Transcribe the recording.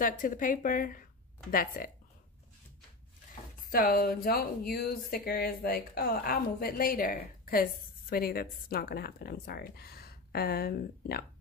Stuck to the paper, that's it. So don't use stickers like, oh, I'll move it later, because sweetie, that's not gonna happen. I'm sorry. No.